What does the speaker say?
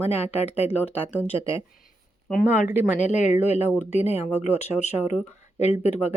ಆಟ ಆಡ್ತಾಯಿದ್ಲು ಅವ್ರ ತಾತನ ಜೊತೆ. ಅಮ್ಮ ಆಲ್ರೆಡಿ ಮನೆಯಲ್ಲೇ ಎಳ್ಳು ಎಲ್ಲ ಹುರ್ದಿನೇ ಯಾವಾಗಲೂ ವರ್ಷ ವರ್ಷ ಅವರು ಎಳ್ಳು ಬಿರುವಾಗ.